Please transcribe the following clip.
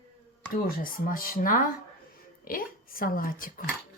Дуже смачна. І салатиком.